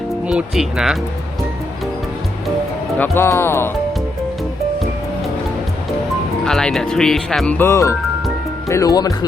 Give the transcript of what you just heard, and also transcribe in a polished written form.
มูจินะ แล้วก็ อะไรเนี่ย Tree Chamber ไม่รู้ว่ามันคือ